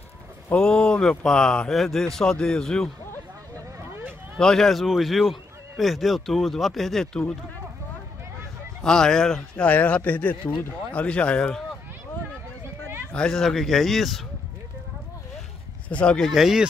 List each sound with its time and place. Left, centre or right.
0.6 s speech: centre
4.4 s speech: centre
8.8 s speech: centre
9.7 s speech: left
13.3 s speech: centre
15.9 s speech: centre
16.2 s speech: centre